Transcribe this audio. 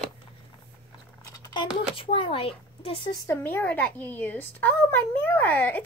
And look, Twilight, this is the mirror that you used. Oh, my mirror!